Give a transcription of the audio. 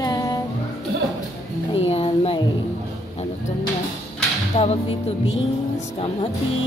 Ayan, may ano to na tawag dito, beans, kamatis.